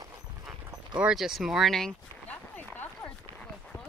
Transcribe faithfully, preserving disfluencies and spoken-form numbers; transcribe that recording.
Gorgeous morning. That's like, that part was close.